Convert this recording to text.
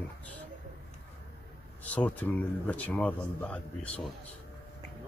صوت من البكي ما ظل بعد بي صوت.